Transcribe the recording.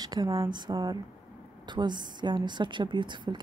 كمان صار. It was يعني such a beautiful.